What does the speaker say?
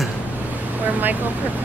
Where Michael